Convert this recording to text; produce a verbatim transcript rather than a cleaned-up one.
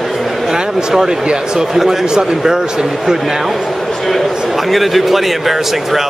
And I haven't started yet, so if you want to do something embarrassing, you could now. I'm going to do plenty embarrassing throughout.